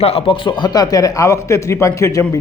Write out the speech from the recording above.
અપક્ષો હતા, ત્યારે આ વખતે ત્રિપાંખીયો જંગ.